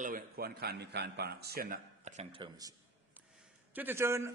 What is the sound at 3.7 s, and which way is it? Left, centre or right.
Speech, centre.